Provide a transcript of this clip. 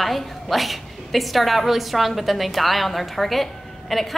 Like, they start out really strong, but then they die on their target. And it kind